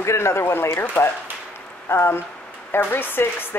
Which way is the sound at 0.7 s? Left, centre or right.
Left.